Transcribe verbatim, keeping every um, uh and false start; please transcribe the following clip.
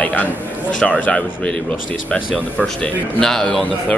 And for starters, I was really rusty, especially on the first day. Now on the third.